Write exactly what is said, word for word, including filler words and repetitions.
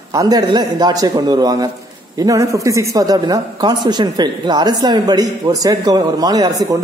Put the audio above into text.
அந்த இடத்துல இந்த ஆட்சியை கொண்டு வருவாங்க. இன்னொன்று ஃபிஃப்டி சிக்ஸ் பார்த்தோம் அப்படின்னா கான்ஸ்டியூஷன் ஃபெயில், இல்லை அரசியலமைப்படி ஒரு ஸ்டேட் கவர்மெண்ட் ஒரு மாநில அரசு கொண்டு.